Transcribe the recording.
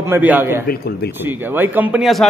में भी आ गया। बिल्कुल बिल्कुल। ठीक है भाई, कंपनियां।